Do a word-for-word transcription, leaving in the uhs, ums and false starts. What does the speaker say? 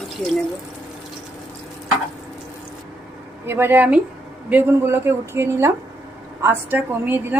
উঠিয়ে নেব। এবারে আমি বেগুনগুলোকে উঠিয়ে নিলাম, আঁচটা কমিয়ে দিলাম।